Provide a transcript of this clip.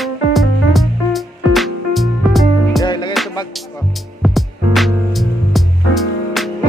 Yeah, ilagay sa bag. Oh.